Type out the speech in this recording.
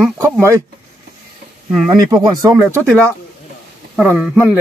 Khawp mai. Ani pawh khuan sawm leh chawt ila a rawn hman leh.